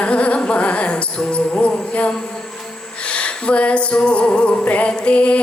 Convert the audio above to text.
ನಮಸ್ತುಭ್ಯಂ ವಸುಪ್ರದೆ.